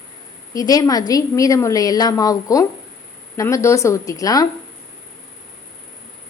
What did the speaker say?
இதே மாதிரி மீதமுள்ள எல்லா மாவுக்கும் நம்ம தோசை ஊற்றிக்கலாம்.